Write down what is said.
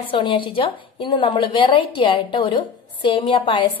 സോണിയ ഷിജോ. ഇന്ന് നമ്മൾ വെറൈറ്റി ആയിട്ട് ഒരു സേമിയ പായസം.